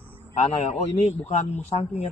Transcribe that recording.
Karena ya, oh ini bukan Musang King ya.